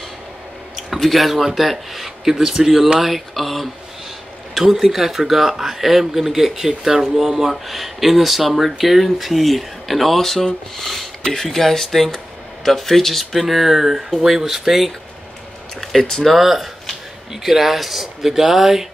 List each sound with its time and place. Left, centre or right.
0.7 s speech: centre
3.0 s speech: centre
4.6 s speech: centre
16.0 s speech: centre
16.4 s speech: centre